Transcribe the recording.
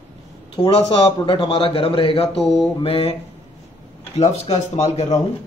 थोड़ा सा प्रोडक्ट हमारा गर्म रहेगा तो मैं ग्लव्स का इस्तेमाल कर रहा हूं।